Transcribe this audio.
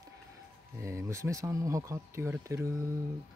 娘さんのお墓って言われてる。